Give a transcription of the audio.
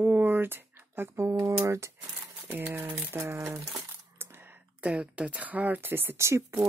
Blackboard, and the heart with the chipboard.